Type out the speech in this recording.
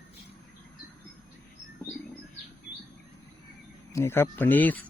นี่ครับวันนี้